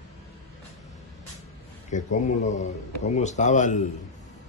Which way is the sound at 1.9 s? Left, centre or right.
Left.